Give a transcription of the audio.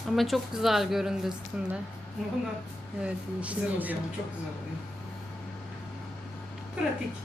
Ama çok güzel göründü üstünde. Bunlar Evet, yeşil yeşil. güzel oluyor ama çok güzel oluyor. Pratik.